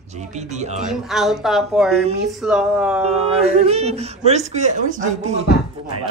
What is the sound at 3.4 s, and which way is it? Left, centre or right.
Speech, centre.